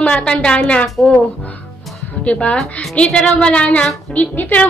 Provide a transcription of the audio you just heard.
Matanda na ako. Diba? Literal wala na, literal.